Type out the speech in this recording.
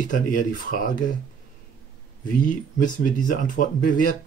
Dann eher die Frage, wie müssen wir diese Antworten bewerten?